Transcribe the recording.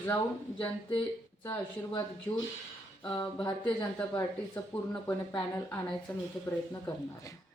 जाऊन जनतेचा आशीर्वाद घेऊन भारतीय जनता पार्टीचा पूर्णपणे पॅनल आणायचा मी इथे प्रयत्न करणार आहे.